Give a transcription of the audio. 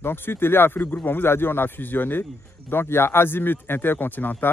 Donc sur Télé Afrique Group, on vous a dit on a fusionné. Donc il y a Azimut Intercontinental.